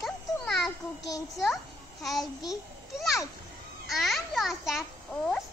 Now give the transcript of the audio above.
Welcome to my cooking show, Healthy Delight. I'm your chef host.